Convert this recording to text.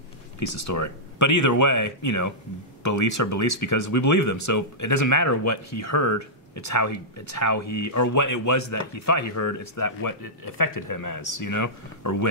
Piece of story. But either way, you know, beliefs are beliefs because we believe them. So it doesn't matter what he heard. It's how he, or what it was that he thought he heard. It's that what it affected him as, you know, or